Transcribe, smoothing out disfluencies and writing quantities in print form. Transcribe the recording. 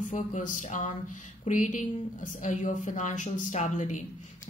Focused on creating your financial stability.